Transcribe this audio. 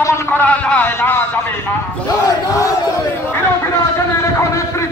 দমন করা যায় না, যাবে না। বিরোধীরা জেনে রেখো, নেতৃত্ব।